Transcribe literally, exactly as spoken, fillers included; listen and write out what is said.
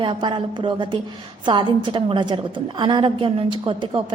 వ్యాపారాలు పురోగతి సాధించడం కూడా జరుగుతుంది. అనారోగ్యం నుంచి కొద్దిగా.